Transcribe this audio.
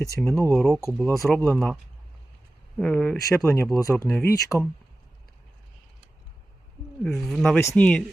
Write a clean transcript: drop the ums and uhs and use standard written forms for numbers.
Минулого року була зроблена, щеплення було зроблено вічком. Навесні.